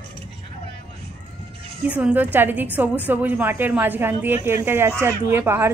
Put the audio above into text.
কি সুন্দর চারিদিক সবুজ সবুজ মাঠের মাঝখান দিয়ে ট্রেনটা যাচ্ছে, আর দূরে পাহাড়।